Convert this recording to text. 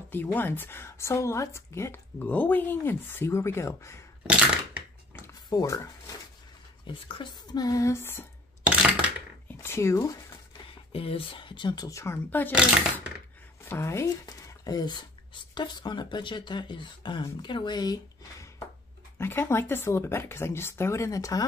The ones. So let's get going and see where we go. 4 is Christmas. And 2 is Gentle Charm Budget. 5 is Stuffs on a Budget. That is Getaway. I kind of like this a little bit better because I can just throw it in the tub.